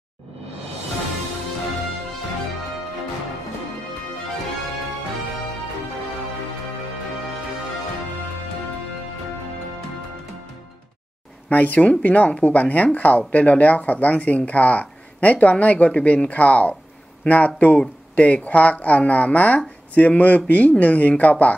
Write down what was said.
မႂ်ႇသုင်ပီႈၼွင်ႉၽူႈပၼ်ႁႅင်းၶၢဝ်ႇ တႆးလွတ်ႈလႅဝ်းၶဝ်တင်းသဵင်ႈၶႃႈ။ ၼႂ်းတွၼ်ႈၼႆႉၵေႃႈ တေပဵၼ်ၶၢဝ်ႇ ၼႃႇတူဝ်ႇ တႄႇၶႂၢၵ်ႈဢႃႇၼႃႇမႃး ၸဵမ်မိူဝ်ႈပီ